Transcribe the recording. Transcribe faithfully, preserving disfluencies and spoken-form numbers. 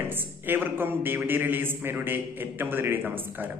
ഏവർക്കും D V D release മേരുടെ ഏറ്റവും പുതിയ നമസ്കാരം.